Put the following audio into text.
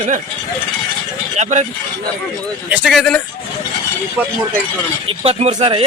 ವ್ಯಾಪಾರ ಎಷ್ಟಾಗೈತನ? 23 23,000.